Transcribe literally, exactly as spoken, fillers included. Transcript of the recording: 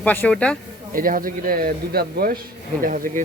পাশে ওটা? এটা হচ্ছে কি দুই দাঁত বয়স, এটা হচ্ছে কি।